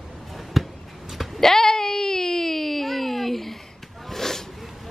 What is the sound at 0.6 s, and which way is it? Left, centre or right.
Basketball bounce, centre.